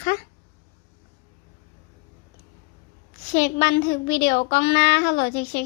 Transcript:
คะ เช็คบันทึกวิดีโอกล้องหน้าฮัลโหลเช็คเช็ค